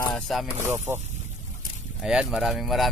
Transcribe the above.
Sa aming grupo. Ayan, maraming maraming.